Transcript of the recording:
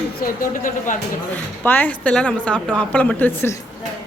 தொட்டு தொட்டு பார்த்துக்கிட்டு. பாயாசத்தெல்லாம் நம்ம சாப்பிட்டோம், அப்பளம் மட்டும் வச்சிரு.